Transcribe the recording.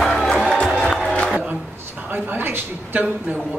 I actually don't know what